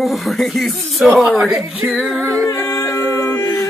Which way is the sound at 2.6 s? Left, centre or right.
Left.